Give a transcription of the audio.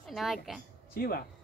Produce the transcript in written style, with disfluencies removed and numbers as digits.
Una vaca. Chiva.